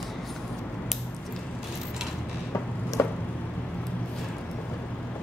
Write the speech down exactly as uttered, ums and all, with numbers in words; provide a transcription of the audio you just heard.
(no speech)